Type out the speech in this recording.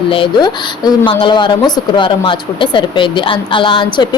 లేదు. మంగళవారము శుక్రవారం మార్చుకుంటే సరిపోయింది. అలా అని చెప్పి.